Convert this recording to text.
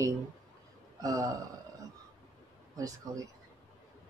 What is it called?